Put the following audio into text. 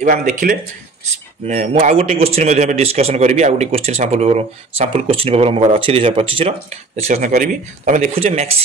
ଏବେ ଆମେ ଦେଖିଲେ, ମୁଁ ଆଉ ଗୋଟେ କୋଶ୍ଚିନ୍ ମଧ୍ୟ ଏବେ ଡିସ୍କସନ୍ କରିବି। ଆଉ ଗୋଟେ question sample question paper ମୋ ପାଖରେ ଅଛି 2025ର, ଡିସ୍କସନ୍ କରିବି। ତ ଆମେ ଦେଖୁଛେ।